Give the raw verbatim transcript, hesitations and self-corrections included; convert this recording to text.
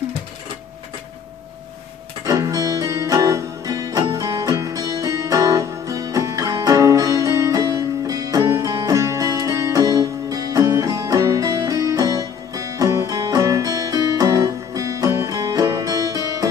(no speech)